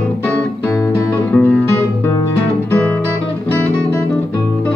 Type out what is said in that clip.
(no speech)